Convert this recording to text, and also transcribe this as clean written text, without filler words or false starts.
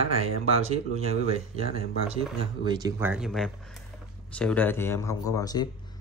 Giá này em bao ship luôn nha quý vị, giá này em bao ship nha quý vị, chuyển khoản giùm em. COD thì em không có bao ship.